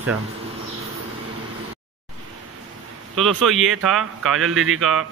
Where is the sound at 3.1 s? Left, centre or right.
Centre.